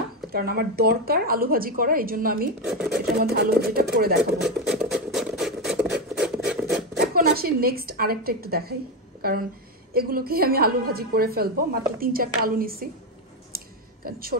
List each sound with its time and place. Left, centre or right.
0.3 s a woman's voice: right
2.6 s speech: centre
3.2 s a woman's voice: right
4.4 s a sound: centre
7.0 s a woman's voice: right
9.9 s a woman's voice: right